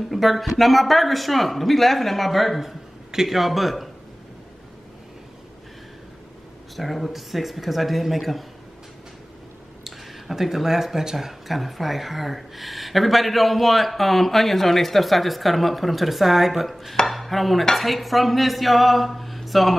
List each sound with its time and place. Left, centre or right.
0.1 s speech: centre
2.6 s a sound: centre
3.3 s speech: centre
6.8 s speech: centre
9.8 s speech: centre
17.0 s dishes: centre
17.7 s speech: centre